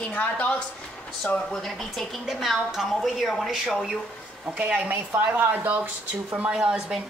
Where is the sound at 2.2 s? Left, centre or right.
Centre.